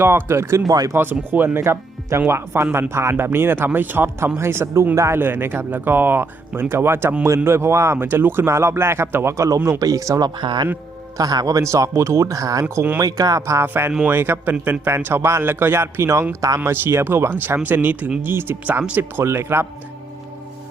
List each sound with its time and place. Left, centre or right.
0.0 s speech: right
0.7 s speech: right
1.5 s speech: right
5.2 s speech: right
9.6 s speech: right
11.2 s speech: right
16.3 s speech: right
16.6 s speech: right